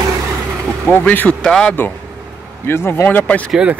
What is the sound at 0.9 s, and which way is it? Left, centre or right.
Speech, left.